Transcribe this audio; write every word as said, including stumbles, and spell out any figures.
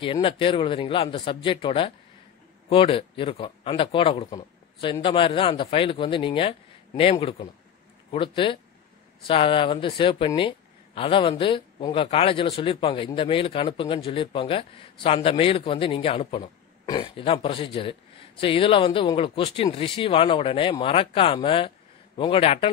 என்ன தேர்வு எழுதுறீங்களோ அந்த சப்ஜெக்டோட கோடு இருக்கும், அந்த கோடை கொடுக்கணும். ஸோ இந்த மாதிரி தான் அந்த ஃபைலுக்கு வந்து நீங்கள் நேம் கொடுக்கணும். கொடுத்து ஸோ அதை வந்து சேவ் பண்ணி அதை வந்து உங்கள் காலேஜில் சொல்லியிருப்பாங்க, இந்த மெயிலுக்கு அனுப்புங்கன்னு சொல்லியிருப்பாங்க. ஸோ அந்த மெயிலுக்கு வந்து நீங்கள் அனுப்பணும். இதுதான் ப்ரொசீஜரு. ஸோ இதில் வந்து உங்களுக்கு கொஸ்டின் ரிசீவ் ஆன உடனே மறக்காமல் உங்களுடைய அட்டன்.